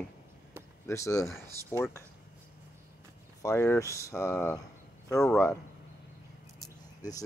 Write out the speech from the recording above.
There's a Spork Fires ferro rod. This